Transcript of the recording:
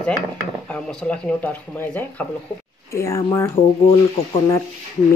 যায় আৰু মছলাখিনিও তাত সোমাই যায়, খাবলৈ খুব। এয়া আমাৰ হৈ গ'ল ককনাট।